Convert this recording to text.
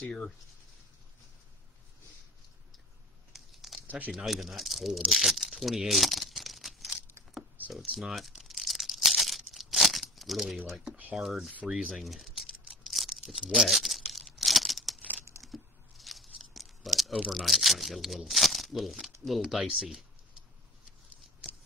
Here. It's actually not even that cold. It's like 28. So it's not really like hard freezing. It's wet, but overnight it might get a little dicey.